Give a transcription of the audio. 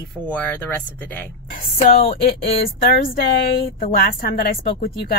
For the rest of the day. So it is Thursday. The last time that I spoke with you guys.